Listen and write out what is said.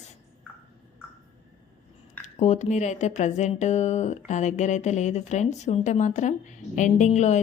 కొత్తిమీర అయితే ప్రజెంట్ నా దగ్గర అయితే లేదు ఫ్రెండ్స్, ఉంటే మాత్రం ఎండింగ్లో.